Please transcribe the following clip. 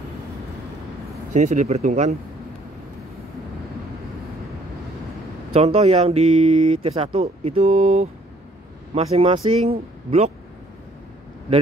Sini sudah diperhitungkan. Contoh yang di tier 1 itu masing-masing blok dari